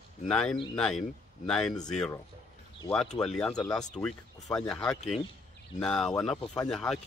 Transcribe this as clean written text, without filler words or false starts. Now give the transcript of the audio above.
9990. Watu walianza last week kufanya hacking, na wanapofanya hacking.